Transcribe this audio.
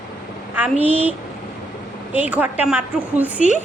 আমি এই ঘরটা মাত্র খুলছি।